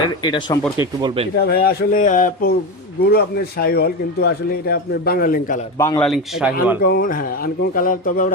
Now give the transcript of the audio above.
এটা সম্পর্কে একটু বলবেন। এটা ভাই আসলে গরু আপনার শাহিওয়াল, কিন্তু আসলে এটা আপনার বাংলালিংক কালার। বাংলালিংক শাহিওয়াল। আনকমন, হ্যাঁ আনকমন কালার। তবে আমরা